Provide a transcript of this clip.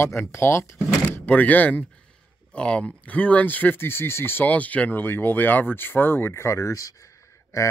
And pop. But again, who runs 50cc saws generally? Well, the average firewood cutters.